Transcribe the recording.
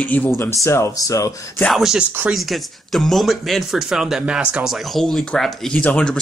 Evil themselves. So that was just crazy because the moment Manfred found that mask, I was like, holy crap, he's 100%